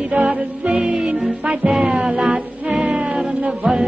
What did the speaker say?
Wiedersehen bei der Laterne.